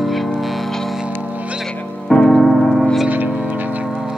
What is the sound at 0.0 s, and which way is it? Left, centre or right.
Music, centre.